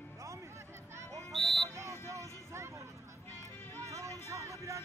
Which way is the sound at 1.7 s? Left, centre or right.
Right.